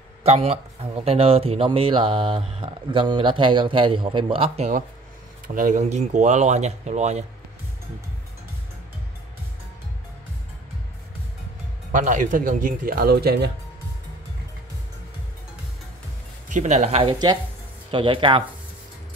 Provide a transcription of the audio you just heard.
Công hàng container thì nó mới là gân đã the, gân the thì họ phải mở ốc nha các bác. Còn đây là gân zin của loa nha, cho loa nha. Bác nào yêu thích gân zin thì alo cho em nha. Phía bên này là hai cái chét cho giải cao.